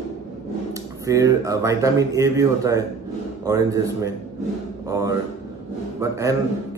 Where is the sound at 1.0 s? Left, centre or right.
Centre.